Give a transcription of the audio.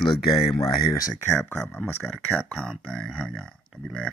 Little game right here. It's a Capcom. I must got a Capcom thing, huh, y'all? Don't be laughing.